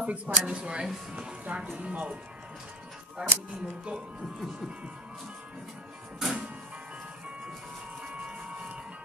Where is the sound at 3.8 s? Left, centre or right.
Right.